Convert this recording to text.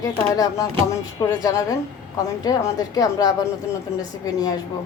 তাহলে আপনার কমেন্টস করে জানাবেন কমেন্টে আমাদেরকে, আমরা আবার নতুন নতুন রেসিপি নিয়ে আসবো।